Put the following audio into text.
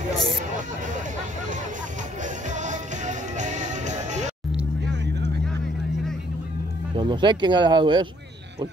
Yo no sé quién ha dejado eso.